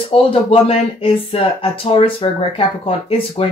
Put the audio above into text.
Older woman is a Taurus, Virgo, Capricorn is going